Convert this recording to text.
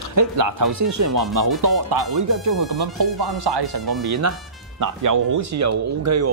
嗱，頭先雖然話唔係好多，但係我依家將佢咁樣鋪翻晒成個面啦，嗱，又好似又 OK 喎。